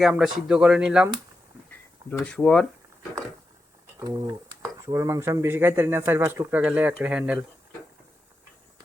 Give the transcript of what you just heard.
আমরা সিদ্ধ করে নিলাম। শুয়ার, তো শুয়ার মাংস আমি বেশি খাইতে পারি না, 4-5 টুকরা গেলে একটা হ্যান্ডেল।